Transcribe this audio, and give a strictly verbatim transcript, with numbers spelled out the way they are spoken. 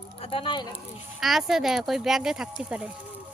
আদা নাই নাকি? আছে দেখ, ওই ব্যাগে থাকতে পারে।